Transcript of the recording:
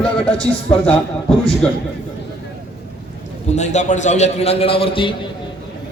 गटाची स्पर्धा, पुरुष गट. पुन्हा एकदा आपण जाऊया क्रीडांगणावरती.